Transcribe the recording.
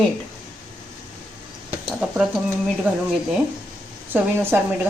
मीठ. आता प्रथम मी मीठ घालून घेते, चवीनुसार मीठ.